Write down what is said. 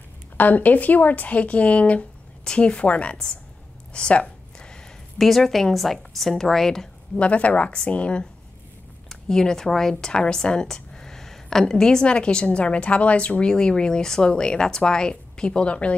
If you are taking T4 meds, so these are things like Synthroid, levothyroxine, Unithroid, Tirosint. These medications are metabolized really, really slowly. That's why people don't really